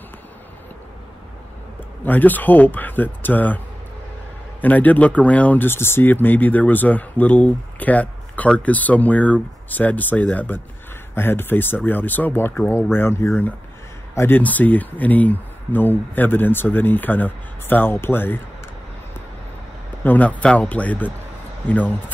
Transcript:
I just hope that, and I did look around just to see if maybe there was a little cat carcass somewhere. Sad to say that, but I had to face that reality. So I walked all around here and I didn't see any, no evidence of any kind of foul play. No, not foul play, but, you know,